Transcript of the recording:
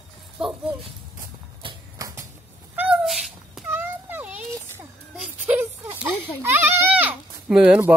Bobo. Maestro. Mwen.